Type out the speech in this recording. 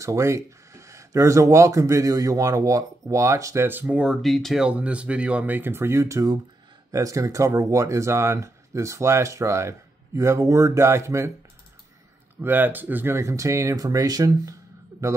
608. There's a welcome video you'll want to watch that's more detailed than this video I'm making for YouTube. That's going to cover what is on this flash drive. You have a Word document that is going to contain information. In other